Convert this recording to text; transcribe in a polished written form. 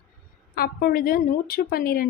அப்பொழுது 112.